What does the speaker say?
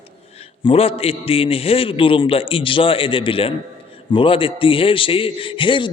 Murat ettiğini her durumda icra edebilen, murad ettiği her şeyi her